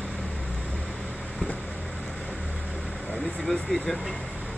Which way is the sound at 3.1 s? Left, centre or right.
Centre.